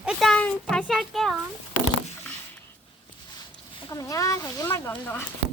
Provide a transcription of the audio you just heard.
일단 다시 할게요. 잠깐만요. 다시 말 넣는다.